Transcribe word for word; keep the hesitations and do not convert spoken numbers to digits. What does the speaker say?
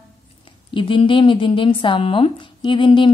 ഇതിന്റെയും ഇതിന്റെയും സമ്മും ഇതിന്റെയും.